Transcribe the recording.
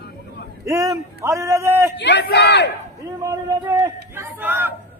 Team, are you ready? Yes, sir. Team, are you ready? Yes, sir.